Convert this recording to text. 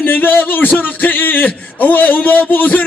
Bab ucerqi, wa uma bu.